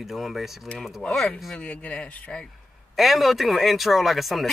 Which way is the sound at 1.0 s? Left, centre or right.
Centre.